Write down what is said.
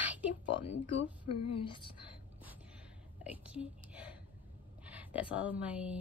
Hiding from go first. Okay. That's all my.